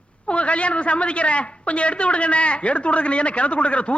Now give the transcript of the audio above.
உங்க கல்யாணத்துக்கு சம்மதிக்கிறேன், கொஞ்சம் எடுத்து விடுங்கண்ணே. எடுத்து விடுறதுக்கு நீ என்ன கிணத்து கொடுக்கிற?